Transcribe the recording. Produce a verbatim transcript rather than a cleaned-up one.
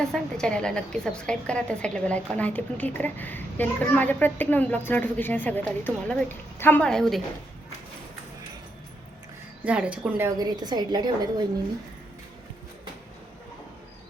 असाल तर चॅनलला नक्की सबस्क्राईब करा. त्या साईडला बेल आयकॉन आहे, ते पण क्लिक करा, जेणेकरून माझ्या प्रत्येक नवीन ब्लॉगचं नोटिफिकेशन सगळ्यात आधी तुम्हाला भेटेल. थांबा आहे उद्या. झाडाच्या कुंड्या वगैरे इथं साईडला ठेवल्यात वहिनीनी.